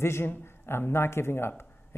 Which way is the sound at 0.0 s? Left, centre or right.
Left.